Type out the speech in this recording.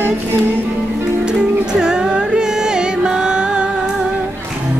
คิดถึงเธอเรื่อยมา